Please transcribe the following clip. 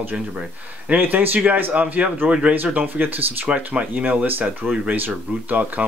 Gingerbread. Anyway, thanks you guys. If you have a Droid Razr, don't forget to subscribe to my email list at droidrazrroot.com.